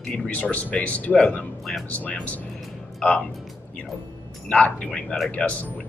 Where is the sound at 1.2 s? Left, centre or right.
Centre.